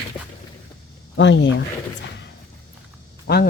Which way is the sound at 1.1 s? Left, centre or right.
Left.